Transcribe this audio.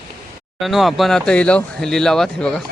मित्रांनो, आपण आता येलो लिलावात. हे बघा.